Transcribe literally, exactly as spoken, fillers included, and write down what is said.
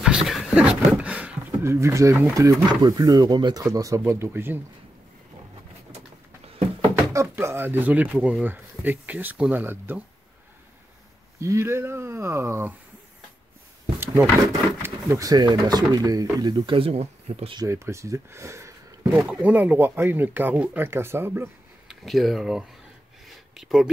Parce que vu que j'avais monté les roues, je pouvais plus le remettre dans sa boîte d'origine. Hop là, désolé pour... Euh... Et qu'est-ce qu'on a là-dedans? Il est là. Donc, donc c'est bien sûr, il est, il est d'occasion, hein. Je sais pas si j'avais précisé. Donc on a le droit à une carreau incassable qui est, euh, qui porte bien.